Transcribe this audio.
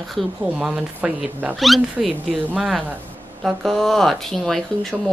คือผมอะมัน fade แบบคือมัน fade เยอะมากอะแล้วก็ทิ้งไว้ครึ่งชั่วโมง